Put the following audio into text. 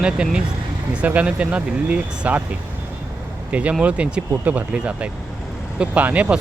निसर्गाने त्यांना दिलेली एक साथ आहे, त्याच्यामुळं त्यांची पोटं भरले जात आहेत. तर पाण्यापासून.